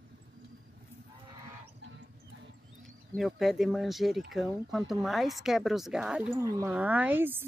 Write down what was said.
Meu pé de manjericão, quanto mais quebra os galhos, mais